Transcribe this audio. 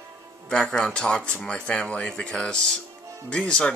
Background talk from my family, because these are